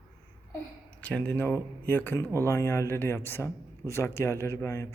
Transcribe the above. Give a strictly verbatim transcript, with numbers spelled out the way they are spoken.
Kendine o yakın olan yerleri yapsan, uzak yerleri ben yaparım.